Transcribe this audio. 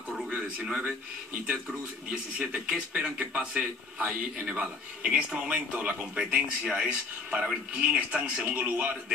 Rubio 19 y Ted Cruz 17. ¿Qué esperan que pase ahí en Nevada? En este momento la competencia es para ver quién está en segundo lugar.